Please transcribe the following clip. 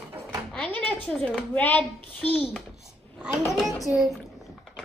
I'm gonna choose a red key. I'm gonna choose.